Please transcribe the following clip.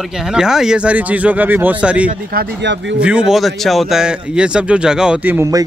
यहाँ ये सारी चीज़ों का भी बहुत सारी दिखा दीजिए आप, व्यू बहुत अच्छा होता है। ये सब जो जगह होती है मुंबई।